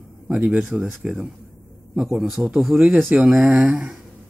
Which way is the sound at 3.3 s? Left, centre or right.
Centre.